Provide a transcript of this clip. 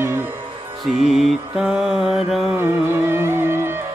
Sitaram.